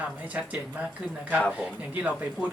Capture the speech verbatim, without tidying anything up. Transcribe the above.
ำให้ชัดเจนมากขึ้นนะครับ ครับผม อย่างที่เราไปพูด